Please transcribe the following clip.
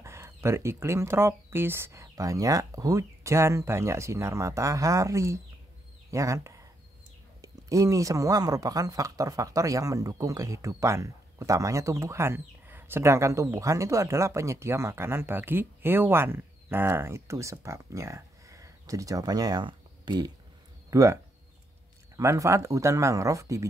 Beriklim tropis, banyak hujan, banyak sinar matahari, ya kan? Ini semua merupakan faktor-faktor yang mendukung kehidupan, utamanya tumbuhan. Sedangkan tumbuhan itu adalah penyedia makanan bagi hewan. Nah, itu sebabnya. Jadi jawabannya yang B. 2. Manfaat hutan mangrove di